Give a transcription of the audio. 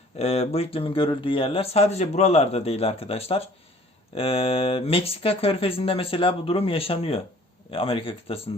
Bu iklimin görüldüğü yerler sadece buralarda değil arkadaşlar. Meksika Körfezi'nde mesela bu durum yaşanıyor Amerika kıtasında.